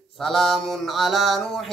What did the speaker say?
سلام على نوح.